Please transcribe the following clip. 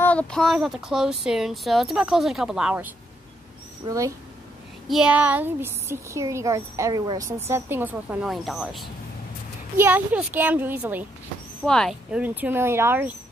Oh, the pond's about to close soon, so it's about closing in a couple hours. Really? Yeah, there's gonna be security guards everywhere since that thing was worth $1 million. Yeah, he could have scammed you easily. Why? It would have been $2 million?